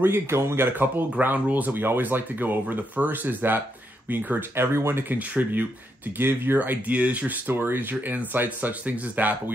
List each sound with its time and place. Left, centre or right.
0.0 s speech: right
6.9 s speech: right